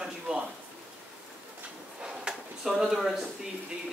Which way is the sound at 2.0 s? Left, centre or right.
Centre.